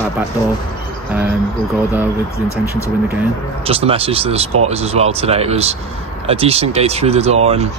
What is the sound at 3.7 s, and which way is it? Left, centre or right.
Speech, centre.